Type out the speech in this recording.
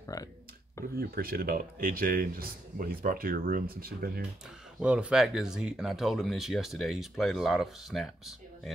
Right. What have you appreciated about AJ and just what he's brought to your room since you've been here? Well, the fact is, and I told him this yesterday, he's played a lot of snaps.